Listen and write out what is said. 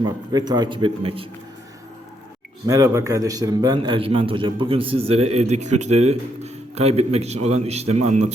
Ve takip etmek. Merhaba kardeşlerim, ben Ercüment Hoca. Bugün sizlere evdeki kötüleri kaybetmek için olan işlemi anlatıyorum.